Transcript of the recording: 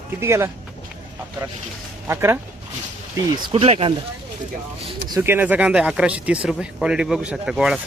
किती गेला? 1130. 1130. कुठला आहे कांदा? सुकेण्याचा कांदा आहे, 1130 रुपये. क्वालिटी बघू शकता गोळा.